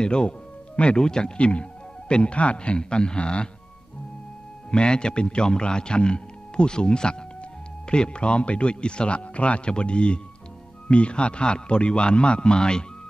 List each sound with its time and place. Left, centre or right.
0.0 s speech: left
4.6 s speech: left